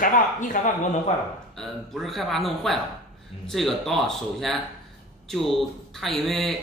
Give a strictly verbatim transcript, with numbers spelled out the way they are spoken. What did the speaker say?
害怕，你害怕给我弄坏了吧？嗯，不是害怕弄坏了，这个刀啊，首先就它因为。